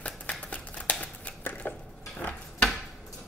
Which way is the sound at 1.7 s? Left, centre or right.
Left.